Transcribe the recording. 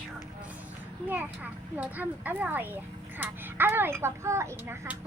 เนี่ยค่ะ หนูทำอร่อยค่ะ อร่อยกว่าพ่ออีกนะคะ